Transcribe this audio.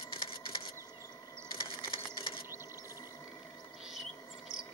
(no speech)